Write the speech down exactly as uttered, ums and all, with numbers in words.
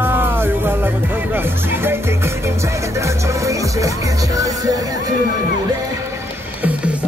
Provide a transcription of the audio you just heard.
아, 요거 하려고 천사.